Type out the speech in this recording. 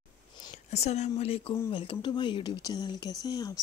अस्सलाम वालेकुम, welcome to my YouTube channel. कैसे हैं आप?